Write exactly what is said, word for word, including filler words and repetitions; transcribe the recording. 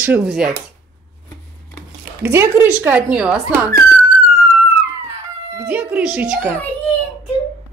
Решил взять. Где крышка от нее, Аслан? Где крышечка?